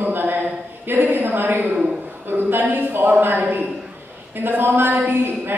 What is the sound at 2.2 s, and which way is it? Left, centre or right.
Speech, right.